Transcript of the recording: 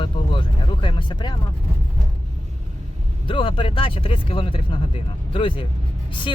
Положення. Рухаємося прямо. Друга передача 30 км на годину. Друзі, всі.